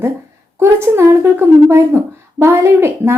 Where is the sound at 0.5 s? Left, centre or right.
Right.